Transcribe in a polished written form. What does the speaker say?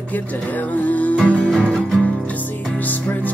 Get to heaven. Disease spreads.